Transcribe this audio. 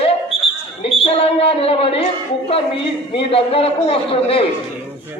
నిశ్చలంగా నిలబడి కుక్క మీ దగ్గరకు వస్తుంది.